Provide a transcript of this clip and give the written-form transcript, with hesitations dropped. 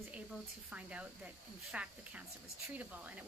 Was able to find out that in fact the cancer was treatable, and it